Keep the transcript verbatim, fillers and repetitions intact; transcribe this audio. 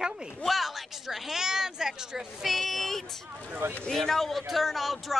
Tell me. Well, extra hands, extra feet. You know, we'll turn all dry.